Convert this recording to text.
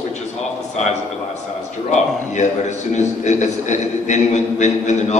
Which is half the size of a life-size giraffe. Yeah, but as soon as then when the